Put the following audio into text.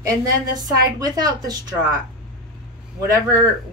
And then the side without the strut, whatever